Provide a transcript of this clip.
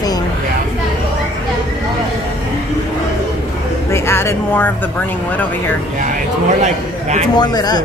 They added more of the burning wood over here. Yeah, it's more like it's more lit up.